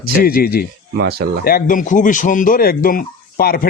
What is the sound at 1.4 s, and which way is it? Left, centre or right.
A man's voice, left.